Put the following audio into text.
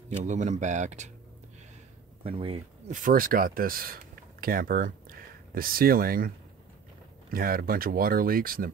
The aluminum backed. When we first got this camper, the ceiling had a bunch of water leaks in the